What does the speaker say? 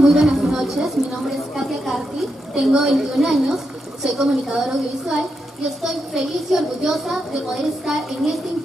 Muy buenas noches, mi nombre es Katia Carty, tengo 21 años, soy comunicadora audiovisual y estoy feliz y orgullosa de poder estar en este